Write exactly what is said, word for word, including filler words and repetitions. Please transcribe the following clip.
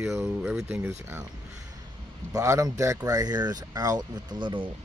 Everything is out. Bottom deck right here is out with the little